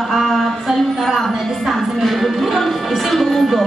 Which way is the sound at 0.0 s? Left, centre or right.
Centre.